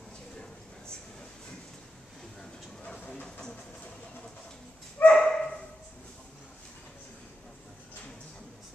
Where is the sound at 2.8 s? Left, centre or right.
Left.